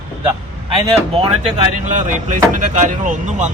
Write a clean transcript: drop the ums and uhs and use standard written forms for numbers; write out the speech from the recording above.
ഇതാ അതിന് ബോണറ്റ് കാര്യങ്ങൾ, റീപ്ലേസ്മെന്റ് കാര്യങ്ങളോ ഒന്നും.